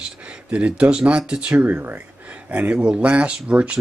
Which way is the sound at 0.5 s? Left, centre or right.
Right.